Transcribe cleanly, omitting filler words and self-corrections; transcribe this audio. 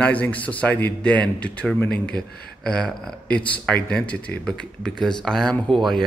Society then determining its identity, because I am who I